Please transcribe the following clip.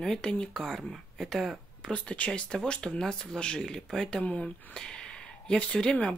Но это не карма, это просто часть того, что в нас вложили. Поэтому я все время